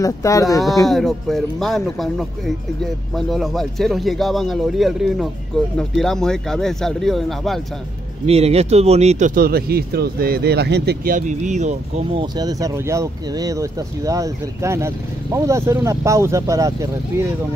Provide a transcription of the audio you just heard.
Las tardes. Claro, pues hermano, cuando los balseros llegaban a la orilla del río y nos tiramos de cabeza al río en las balsas. Miren, esto es bonito, estos registros de la gente que ha vivido, cómo se ha desarrollado Quevedo, estas ciudades cercanas. Vamos a hacer una pausa para que respire don